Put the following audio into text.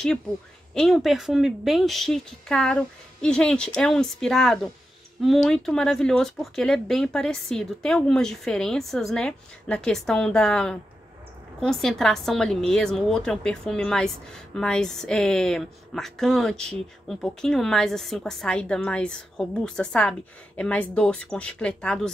Tipo, em um perfume bem chique, caro. E, gente, é um inspirado muito maravilhoso, porque ele é bem parecido. Tem algumas diferenças, né, na questão da concentração ali mesmo. O outro é um perfume mais marcante, um pouquinho mais assim, com a saída mais robusta, sabe? É mais doce, com chicletado.